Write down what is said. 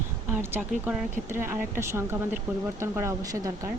আর চাকরি করার ক্ষেত্রে আরেকটা সংখ্যা আমাদের পরিবর্তন করা অবশ্যই দরকার।